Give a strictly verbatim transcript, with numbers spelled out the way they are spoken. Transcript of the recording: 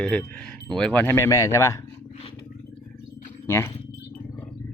หนูอวยพรให้แม่แม่ๆใช่ป่ะ ไง